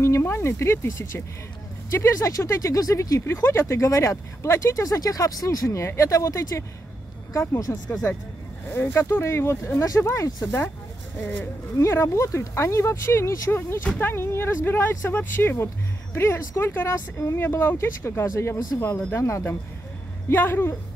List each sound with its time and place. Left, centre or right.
0.0 s speech: left
3.2 s speech: left
8.7 s speech: left
11.1 s speech: left
11.8 s speech: left
13.5 s speech: left